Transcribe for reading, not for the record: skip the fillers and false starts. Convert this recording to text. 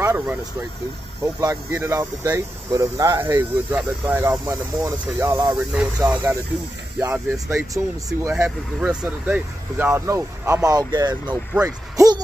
Try to run it straight through. Hopefully I can get it off today, but if not, hey, we'll drop that thing off Monday morning, so y'all already know what y'all got to do. Y'all just stay tuned to see what happens the rest of the day, because y'all know I'm all gas, no brakes. Who